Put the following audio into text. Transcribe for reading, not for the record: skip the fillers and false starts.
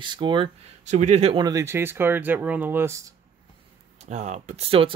Score. So we did hit one of the chase cards that were on the list. But still, it's